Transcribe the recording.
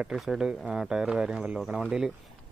Battery side tyre കാര്യങ്ങളെല്ലാം നോക്കണം. വണ്ടിയിൽ.